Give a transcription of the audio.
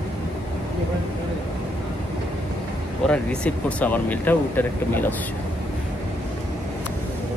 ওরা রিসিভ করছে আমার মেলটা, ওইটার একটা মেল আসছে।